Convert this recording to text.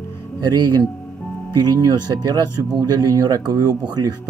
Рейган перенес операцию по удалению раковой опухоли в